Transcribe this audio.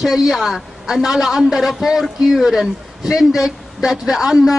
Sharia en alle andere voorkeuren, vind ik dat we anno.